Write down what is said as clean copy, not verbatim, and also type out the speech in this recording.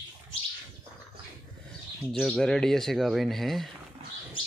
जो गरडिया से गाभिन है।